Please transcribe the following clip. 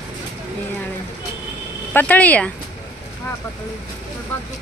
ये वाले। पतली है? हाँ, पतली।